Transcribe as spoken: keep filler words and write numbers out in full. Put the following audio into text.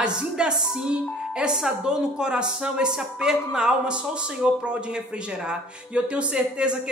Mas ainda assim, essa dor no coração, esse aperto na alma, só o Senhor pode refrigerar. E eu tenho certeza que